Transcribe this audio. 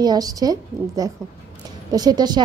আসছে, দেখো। তো সেটা।